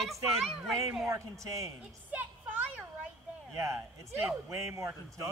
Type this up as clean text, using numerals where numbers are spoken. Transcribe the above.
It stayed way more contained. It set fire right there. Yeah, it stayed way more contained.